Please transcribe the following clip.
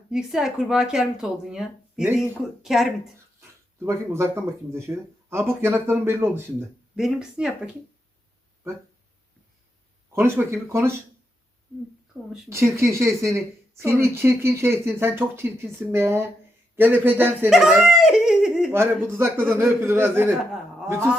Yüksel kurbağa kermit oldun ya. Bildiğin kermit. Dur bakayım, uzaktan bakayım bir de şöyle. Aa bak, yanaklarım belli oldu şimdi. Benimkisini yap bakayım. Bak. Konuş bakayım, konuş. Konuşma. Çirkin şey seni. Seni çirkin şeysin. Sen çok çirkinsin be. Gel öpeceğim seni be. Var ya bu dudakta da ne öpülür ha Zeynep. Bütün